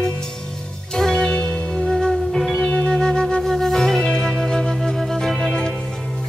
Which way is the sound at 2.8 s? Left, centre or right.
Centre.